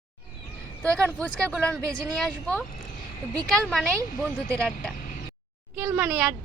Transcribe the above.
তো এখন ফুচকাগুলো আমি ভেজে নিয়ে আসবো। বিকাল মানেই বন্ধুদের আড্ডা, বিকেল মানে আড্ডা।